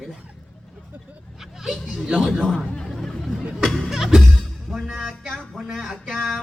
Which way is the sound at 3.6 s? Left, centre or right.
Centre.